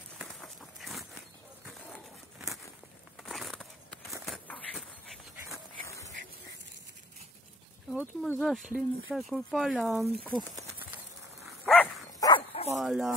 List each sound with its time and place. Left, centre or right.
0.2 s a sound: centre
5.9 s a sound: centre
8.0 s speech: centre
11.4 s dog: centre
12.3 s dog: left
12.7 s speech: centre